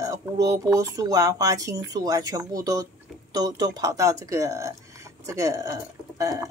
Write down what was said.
胡萝卜素啊、花青素啊，全部都跑到这个。